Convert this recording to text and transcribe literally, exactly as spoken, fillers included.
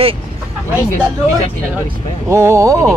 Praise the Lord. Oo.